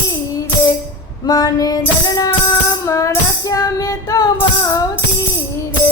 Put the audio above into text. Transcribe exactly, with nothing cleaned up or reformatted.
રે, માને દલડામાં રાખ્યા મેં તો ભાવથી રે.